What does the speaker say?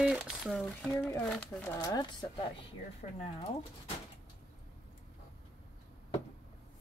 So here we are for that. Set that here for now.